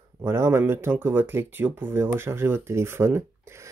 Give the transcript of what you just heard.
Voilà, en même temps que votre lecture, vous pouvez recharger votre téléphone.